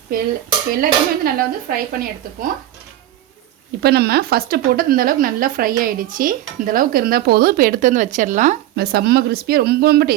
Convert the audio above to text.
இப்போ எல்லாத்தையுமே வந்து நல்லா வந்து ஃப்ரை பண்ணி எடுத்துப்போம். இப்போ நம்ம ஃபஸ்ட்டு போட்டு இந்த அளவுக்கு நல்லா ஃப்ரை ஆகிடுச்சு. இந்த அளவுக்கு இருந்தால் போதும். இப்போ எடுத்து வந்து வச்சிடலாம். செம்ம கிறிஸ்பியாக ரொம்ப ரொம்ப.